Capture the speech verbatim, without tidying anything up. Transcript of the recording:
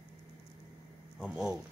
I'm old.